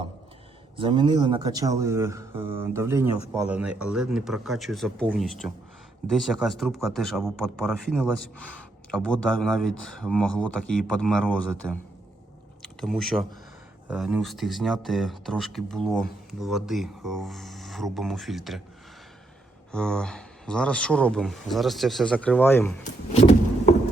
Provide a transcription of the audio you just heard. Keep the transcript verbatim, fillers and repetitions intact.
Замінили, накачали, е, давлення впало, але не прокачується повністю. Десь якась трубка теж або подпарафінилась, або да- навіть могло так її підморозити. Тому що е, не встиг зняти, трошки було води в грубому фільтрі. Е, Зараз що робимо? Зараз це все закриваємо.